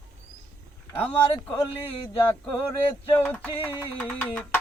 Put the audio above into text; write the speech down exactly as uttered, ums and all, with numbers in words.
আমার কলিজা করে চৌচির।